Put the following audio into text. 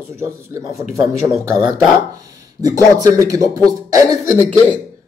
Justice Suleiman for defamation of character. The court say make e no post anything again.